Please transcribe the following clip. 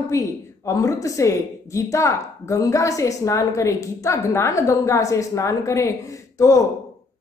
रूपी अमृत से, गीता गंगा से स्नान करे, गीता ज्ञान गंगा से स्नान करे तो।